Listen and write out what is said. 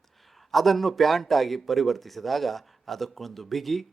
ಅದನ್ನು ಪ್ಯಾಂಟಾಗಿ ಪರಿವರ್ತಿಸಿದಾಗ ಅದಕ್ಕೊಂದು ಬಿಗಿ.